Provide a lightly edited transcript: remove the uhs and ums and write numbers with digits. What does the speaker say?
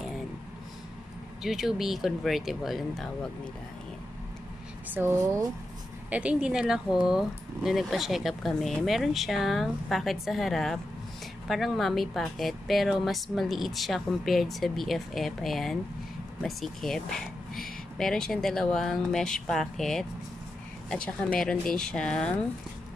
Ayan. Jujube convertible ang tawag nila. Ayan. So, ito yung dinala ko nung nagpa-check up kami. Meron siyang pocket sa harap. Parang mommy pocket, pero mas maliit siya compared sa BFF. Ayan. Masikip. Meron siyang dalawang mesh pocket. At saka meron din siyang